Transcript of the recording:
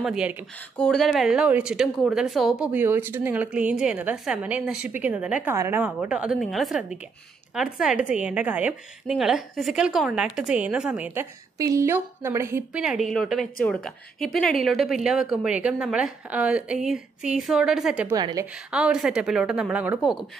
മതിയായിരിക്കും. കൂടുതൽ വെള്ളം ഒഴിച്ചിട്ടും കൂടുതൽ സോപ്പ് ഉപയോഗിച്ചിട്ടും നിങ്ങൾ ക്ലീൻ ചെയ്യുന്നത് സെമനെ നശിപ്പിക്കുന്നതിന് കാരണമാകും കേട്ടോ. അത് നിങ്ങൾ ശ്രദ്ധിക്കുക. അടുത്തതായിട്ട് ചെയ്യേണ്ട കാര്യം, നിങ്ങൾ ഫിസിക്കൽ കോണ്ടാക്ട് ചെയ്യുന്ന സമയത്ത് പില്ലോ നമ്മുടെ ഹിപ്പിനടിയിലോട്ട് വെച്ച് കൊടുക്കുക. ഹിപ്പിനടിയിലോട്ട് പില്ലോ വെക്കുമ്പോഴേക്കും നമ്മൾ ഈ സീസോയുടെ ഒരു സെറ്റപ്പ് കാണില്ലേ, ആ ഒരു സെറ്റപ്പിലോട്ട് നമ്മളങ്ങോട്ട് പോകും.